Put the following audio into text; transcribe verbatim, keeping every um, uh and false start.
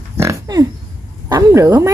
Tắm rửa mấy.